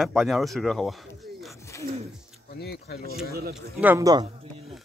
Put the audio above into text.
Pani aru sugar khabo. Pani khai lo. Dam dam.